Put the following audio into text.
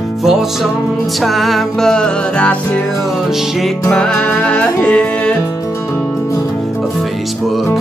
For some time, but I still shake my head. A Facebook.